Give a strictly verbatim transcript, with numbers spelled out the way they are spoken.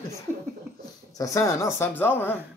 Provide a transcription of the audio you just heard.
Ça sent, non, ça sent bizarre, hein?